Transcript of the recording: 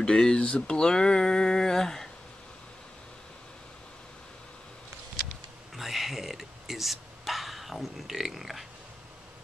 Is a blur. My head is pounding.